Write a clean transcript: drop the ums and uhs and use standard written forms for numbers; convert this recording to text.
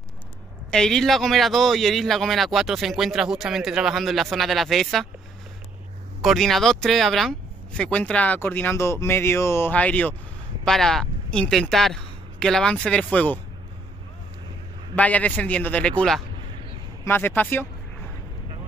Eiris La Gomera 2 y Eiris La Gomera 4 se encuentra justamente trabajando en la zona de las dehesas. Coordinador 3, Abraham, se encuentra coordinando medios aéreos para intentar que el avance del fuego vaya descendiendo de recula más despacio.